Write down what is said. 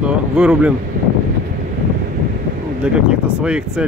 Вырублен для каких-то своих целей.